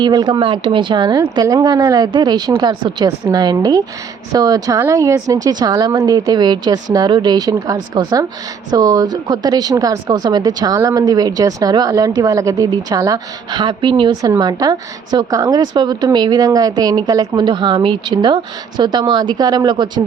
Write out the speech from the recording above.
Welcome back to my channel. తెలంగాణలో అయితే ration cards వచ్చేస్తున్నాయండి. So చాలా ఇయర్స్ నుంచి చాలామంది అయితే వెయిట్ చేస్తున్నారు రేషన్ కార్డ్స్ కోసం. సో కొత్త రేషన్ కార్డ్స్ కోసం అయితే చాలామంది వెయిట్ చేస్తున్నారు. అలాంటి వాళ్ళకైతే ఇది చాలా హ్యాపీ న్యూస్ అనమాట. సో కాంగ్రెస్ ప్రభుత్వం ఏ విధంగా అయితే ఎన్నికలకు ముందు హామీ ఇచ్చిందో, సో తాము అధికారంలోకి వచ్చిన